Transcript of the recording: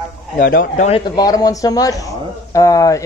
No, don't hit the bottom one so much.